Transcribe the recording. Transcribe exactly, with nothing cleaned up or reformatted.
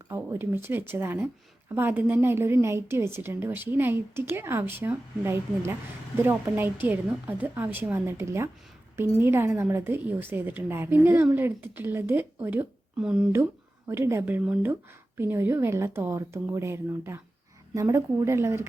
ഒരുമിച്ച് വെച്ചതാണ്. അപ്പോൾ ആദ്യം തന്നെ അതിലൊരു നൈറ്റി വെച്ചിട്ടുണ്ട്. പക്ഷേ ഈ നൈറ്റിക്ക് ആവശ്യം ഉണ്ടായിരുന്നില്ല. ഇതൊരു ഓപ്പൺ നൈറ്റി ആയിരുന്നു, അത് ആവശ്യം വന്നിട്ടില്ല. പിന്നീടാണ് നമ്മളത് യൂസ് ചെയ്തിട്ടുണ്ടായിരുന്നത്. പിന്നെ നമ്മൾ എടുത്തിട്ടുള്ളത് ഒരു മുണ്ടും ഒരു ഡബിൾ മുണ്ടും പിന്നെ ഒരു വെള്ള തോർത്തും കൂടെ ആയിരുന്നു കേട്ടോ. നമ്മുടെ കൂടെ ഉള്ളവർക്ക്.